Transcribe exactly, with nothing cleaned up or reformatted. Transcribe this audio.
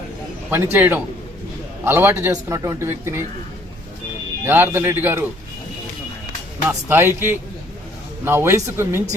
పనిచేయడం అలవాటు చేసుకున్నటువంటి వ్యక్తిని. జనార్దన్ రెడ్డి గారు నా స్థాయికి, నా వయసుకు మించి.